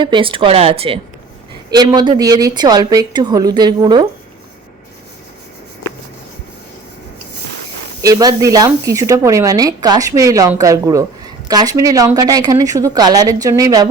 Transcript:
Paste করা আছে। এর মধ্যে দিয়ে দিচ্ছি অল্প একটু হলুদের গুঁড়ো। এবার দিলাম কিছুটা পরিমাণে কাশ্মীরি লঙ্কার গুঁড়ো। কাশ্মীরি লঙ্কাটা এখানে শুধু কালারের জন্যই ব্যবহার।